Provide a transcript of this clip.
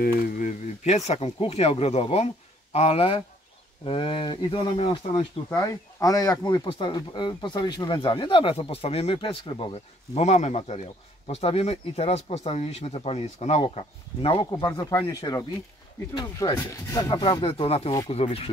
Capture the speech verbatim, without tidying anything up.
Piec, taką kuchnię ogrodową, ale i to ona miała stanąć tutaj, ale jak mówię, posta- postawiliśmy wędzarnię. Dobra, to postawimy piec chlebowy, bo mamy materiał. Postawimy i teraz postawiliśmy te palenisko na łoka. Na łoku bardzo fajnie się robi i tu, słuchajcie, tak naprawdę to na tym łoku zrobić wszystko.